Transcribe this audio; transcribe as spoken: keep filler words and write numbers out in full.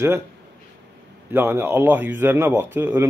Yani Allah yüzlerine baktı. Ölüm.